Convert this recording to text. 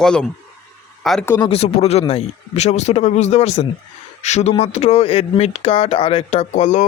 কলম, আর কোনো কিছু প্রয়োজন নাই। বিষয়বস্তুটা ভাই বুঝতে পারছেন? শুধুমাত্র অ্যাডমিট কার্ড আর একটা কলম।